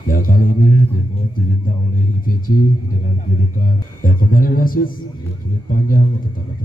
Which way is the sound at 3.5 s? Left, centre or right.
Left.